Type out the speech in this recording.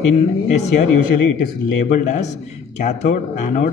In SCR, usually it is labeled as cathode, anode.